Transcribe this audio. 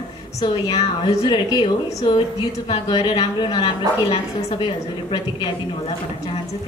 सो यहाँ हजुरहरूकै हो। सो युट्युबमा गएर राम्रो नराम्रो के लाग्छ सबै हजुरले प्रतिक्रिया दिनुहोला भन्न चाहन्छु।